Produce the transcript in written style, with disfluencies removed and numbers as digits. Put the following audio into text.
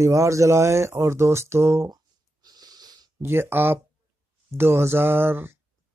शनिवार जलाएं। और दोस्तों ये आप 2000।